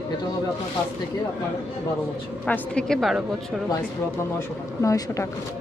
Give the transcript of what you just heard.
এটা হবে আপনার 5 থেকে আপনার 12 বছর। 5 থেকে 12 বছর। প্রাইস পড়বে আপনার 900 টাকা। 900 টাকা।